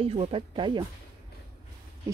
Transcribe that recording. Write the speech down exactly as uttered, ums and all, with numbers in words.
Je vois pas de taille. Et